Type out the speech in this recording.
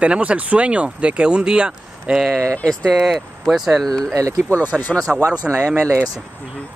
Tenemos el sueño de que un día esté pues el equipo de los Arizona Saguaros en la MLS.